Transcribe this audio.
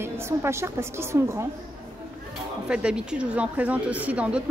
Ils sont pas chers parce qu'ils sont grands. En fait, d'habitude, je vous en présente aussi dans d'autres